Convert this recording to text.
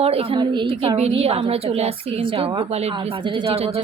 এখান থেকে বেরিয়ে আমরা চলে আসছি কিন্তু গোপালের ড্রেস বাজারে যাওয়ার কথা।